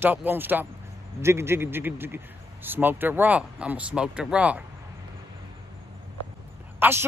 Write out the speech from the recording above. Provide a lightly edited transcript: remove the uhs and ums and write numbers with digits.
Stop, won't stop. Jiggy, jiggy, jiggy, jiggy. Smoke that rock. I'm gonna smoke that rock. I